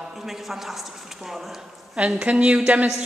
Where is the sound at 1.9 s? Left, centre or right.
Right.